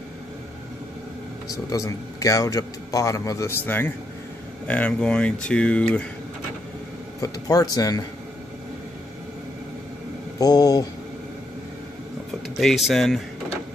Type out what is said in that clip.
so it doesn't gouge up the bottom of this thing. And I'm going to put the parts in. Bowl, I'll put the base in.